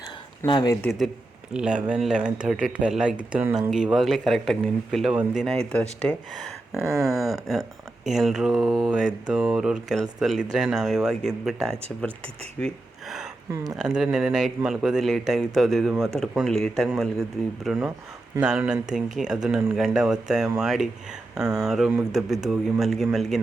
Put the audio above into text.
ನಾವು ಎದ್ದಿದ್ದು 11, 11:30, 12 ಆಗಿತ್ತು. ನನಗೆ ಇವಾಗಲೇ ಕರೆಕ್ಟಾಗಿ ನೆನಪಿಲ್ಲ, ಒಂದಿನ ಆಯಿತು ಅಷ್ಟೇ. ಎಲ್ಲರೂ ಎದ್ದು ಅವ್ರವ್ರ ಕೆಲಸದಲ್ಲಿದ್ದರೆ ನಾವು ಇವಾಗ ಎದ್ಬಿಟ್ಟು ಆಚೆ ಬರ್ತಿದ್ದೀವಿ. ಅಂದರೆ ನೆನ್ನೆ ನೈಟ್ ಮಲಗೋದೇ ಲೇಟಾಗಿತ್ತು, ಅದು ಇದು ಮಾತಾಡ್ಕೊಂಡು ಲೇಟಾಗಿ ಮಲಗಿದ್ವಿ ಇಬ್ಬರೂ, ನಾನು ನನ್ನ ತಂಗಿ. ಅದು ನನ್ನ ಗಂಡ ಒತ್ತಾಯ ಮಾಡಿ ರೂಮಿಗೆ ದಬ್ಬಿದ್ದು ಹೋಗಿ ಮಲಗಿ ಮಲಗಿ.